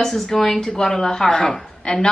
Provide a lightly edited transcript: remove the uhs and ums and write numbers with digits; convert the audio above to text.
Is going to Guadalajara and